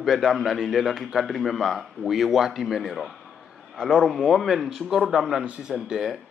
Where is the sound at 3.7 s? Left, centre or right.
Centre.